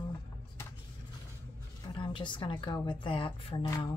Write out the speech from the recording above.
But I'm just going to go with that for now.